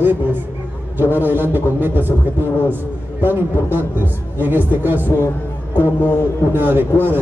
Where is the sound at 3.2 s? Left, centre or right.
Right.